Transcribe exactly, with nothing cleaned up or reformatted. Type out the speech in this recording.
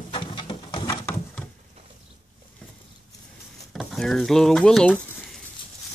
There's little Willow.